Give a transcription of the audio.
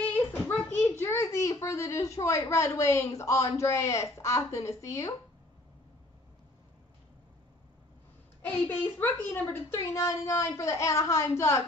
Base rookie jersey for the Detroit Red Wings, Andreas Athanasiou. A base rookie number to 399 for the Anaheim Ducks,